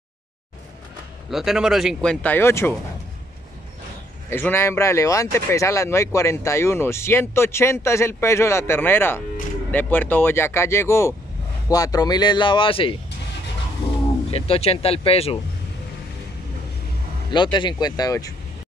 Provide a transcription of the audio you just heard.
Lote número 58. Es una hembra de levante, pesa las 9:41. 180 es el peso de la ternera. De Puerto Boyacá llegó. 4000 es la base. 180 el peso. Lote 58.